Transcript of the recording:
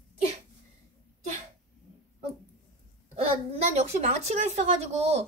난 역시 망치가 있어가지고.